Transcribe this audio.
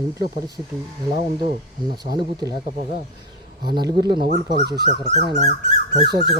ఇంట్లో పరిస్థితి ఎలా ఉందో అన్న సానుభూతి లేకపోగా ఆ నలుగురిలో నవ్వుల పాలు చేసి ఒక రకమైన పైశాచిక.